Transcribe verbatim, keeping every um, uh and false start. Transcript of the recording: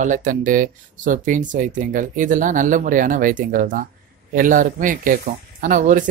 வாழைத்தண்டு, so beans வைத்தியங்கள், இதெல்லாம் நல்ல முறையான வைத்தியங்கள் தான், எல்லாருக்குமே கேட்கும். ஆனால் ஒரு சில.